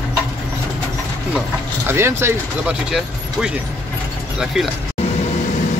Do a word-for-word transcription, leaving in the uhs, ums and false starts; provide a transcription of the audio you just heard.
No, a więcej zobaczycie później. Za chwilę.